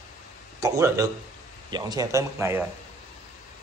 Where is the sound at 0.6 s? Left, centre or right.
Centre.